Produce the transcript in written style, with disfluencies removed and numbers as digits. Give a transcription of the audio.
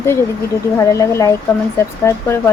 যদি ভিডিওটি ভালো লাগে like, comment, subscribe করে।